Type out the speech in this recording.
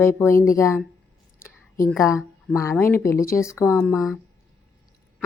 అయిపోయిందిగా, ఇంకా మామయ్యని పెళ్లి చేసుకో అమ్మా.